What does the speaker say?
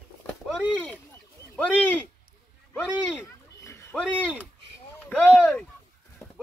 बोरि बोरि बोरि बोरि दै।